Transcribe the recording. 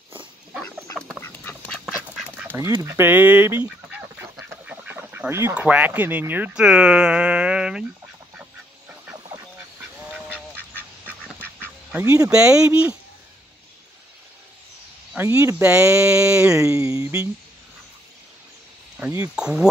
Are you the baby? Are you quacking in your tummy? Are you the baby? Are you the baby? Are you quacking?